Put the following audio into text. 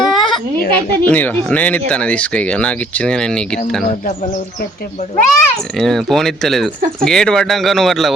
నీకైతే. నీకు నేను ఇస్తాను, తీసుకో ఇక. నాకు ఇచ్చింది, నేను నీకు ఇస్తాను. డబ్బులు ఉరికెత్తే బడు. ఫోన్ ఇత్తలేదు. గేట్ పడ్డాక నువ్వు అట్లా.